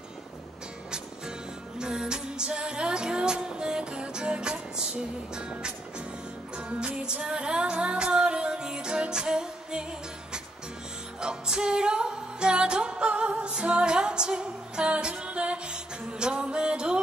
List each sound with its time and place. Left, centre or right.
1.8 s music: centre
11.1 s music: centre